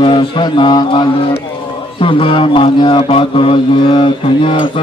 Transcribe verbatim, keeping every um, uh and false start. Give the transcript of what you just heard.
Shena ngale Sule manye bado ye tunye.